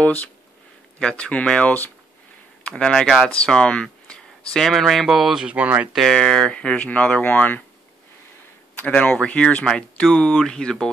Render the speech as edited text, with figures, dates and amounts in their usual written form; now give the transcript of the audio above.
Got two males. And then I got some salmon rainbows. There's one right there. Here's another one. And then over here's my dude. He's a